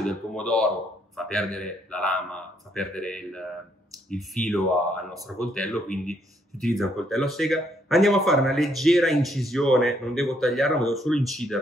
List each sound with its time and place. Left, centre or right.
0.0 s speech: centre